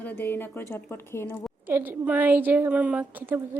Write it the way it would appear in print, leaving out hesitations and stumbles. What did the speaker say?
দেরি না করে ঝটপট খেয়ে নেবো। মা, এই যে আমার মা খেতে বসে।